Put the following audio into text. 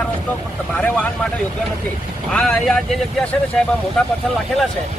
રસ્તો ભારે વાહન માટે યોગ્ય નથી. આ અહીંયા જે જગ્યા છે ને સાહેબ, આ મોટા પથ્થર નાખેલા છે.